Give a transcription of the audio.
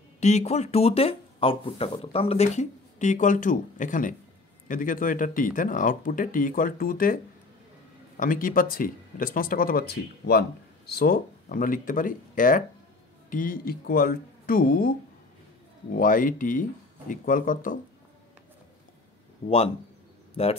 T equal টুতে আউটপুটটা কত? তো আমরা দেখি T equal to, এখানে এদিকে তো এটা টি, তাই না? আউটপুটে টি ইকুয়াল টুতে আমি কি পাচ্ছি? রেসপন্সটা কত পাচ্ছি? ওয়ান। সো আমরা লিখতে পারি at t equal to y t equal কত? ওয়ান। That's.